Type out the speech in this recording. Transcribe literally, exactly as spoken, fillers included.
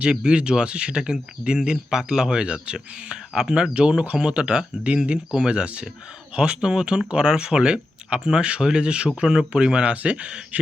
যে বীর্য আছে সেটা কিন্তু দিন দিন পাতলা হয়ে যাচ্ছে, আপনার যৌন ক্ষমতাটা দিন দিন কমে যাচ্ছে। হস্তমৈথুন করার ফলে আপনার শরীরে যে শুক্রাণুর পরিমাণ আছে।